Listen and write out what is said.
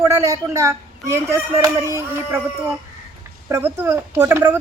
కూడా లేకుండా ఏం చేస్తున్నారు మరి ఈ ప్రభుత్వం కూటమి ప్రభుత్వం.